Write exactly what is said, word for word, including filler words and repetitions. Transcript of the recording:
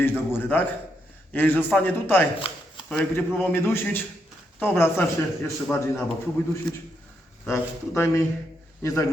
Gdzieś do góry, tak? Jeśli zostanie tutaj, to jak będzie próbował mnie dusić, to wracam się jeszcze bardziej na bok. Próbuj dusić. Tak, tutaj mi nie zagrozi.